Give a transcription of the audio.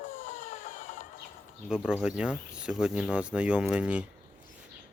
Доброго дня! Сьогодні на ознайомленні.